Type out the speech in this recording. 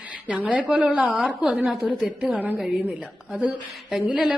ഞങ്ങളെപ്പോലുള്ള ആർക്കും അതിനകത്തൊരു തെറ്റ് കാണാൻ കഴിയുന്നില്ല. അത് എങ്കിലല്ലേ.